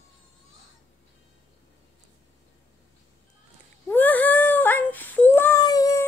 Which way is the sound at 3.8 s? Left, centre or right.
Centre.